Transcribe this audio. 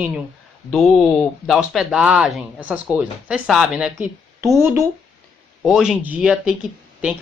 Da hospedagem, essas coisas. Vocês sabem, né? Que tudo hoje em dia tem que